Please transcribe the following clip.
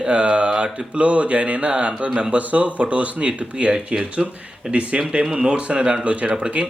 ఆ ట్రిప్లో జాయిన్ అయిన అందరు మెంబర్స్ ఫొటోస్ని ఈ ట్రిప్కి యాడ్ చేయొచ్చు. At the same time notes అనే దాంట్లో వచ్చేటప్పటికి.